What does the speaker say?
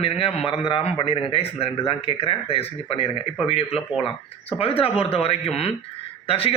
பண்ணிருங்க, மறந்துடாமல் பண்ணிடுங்க கைஸ். இந்த ரெண்டு தான் கேட்குறேன், தயவு செஞ்சு பண்ணிடுங்க. இப்போ வீடியோக்குள்ளே போகலாம். ஸோ பவித்ரா பொறுத்த வரைக்கும் தர்ஷிகா.